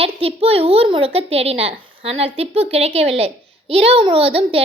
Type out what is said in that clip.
திப்புவை ஊர் முழுக்க தேடினார். ஆனால் திப்பு கிடைக்கவில்லை. இரவு முழுவதும்.